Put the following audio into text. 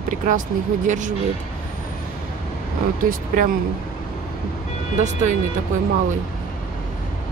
Прекрасно их выдерживает. То есть прям достойный такой малый.